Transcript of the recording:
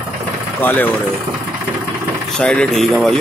काले हो रहे, साइड ठीक है भाई।